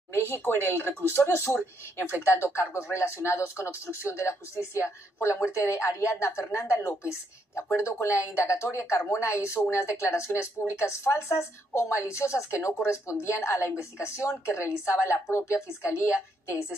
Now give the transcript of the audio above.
México en el Reclusorio Sur, enfrentando cargos relacionados con obstrucción de la justicia por la muerte de Ariadna Fernanda López. De acuerdo con la indagatoria, Carmona hizo unas declaraciones públicas falsas o maliciosas que no correspondían a la investigación que realizaba la propia Fiscalía de ese